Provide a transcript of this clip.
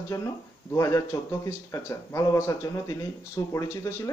জন্য 2014 খ্রিস্ট, আচ্ছা, ভালোবাসার জন্য তিনি সুপরিচিত ছিলেন।